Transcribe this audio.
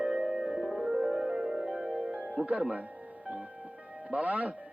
உட்காருமா. பாவா.